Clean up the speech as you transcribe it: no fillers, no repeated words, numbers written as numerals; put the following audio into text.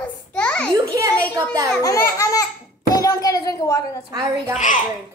You can't make up that rule. I meant they don't get a drink of water. That's I already got my drink.